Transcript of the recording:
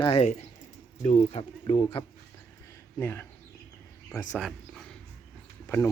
ได้ ดูครับดูครับ เนี่ย ปราสาท พนม